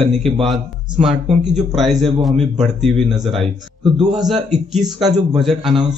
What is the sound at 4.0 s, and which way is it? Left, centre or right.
Speech, centre.